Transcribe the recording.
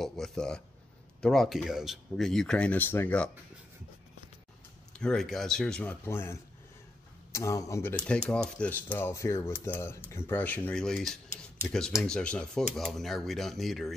With the Rocky hose. We're going to Ukrain this thing up. All right, guys, here's my plan. I'm going to take off this valve here with the compression release because being there's no float valve in there, we don't need a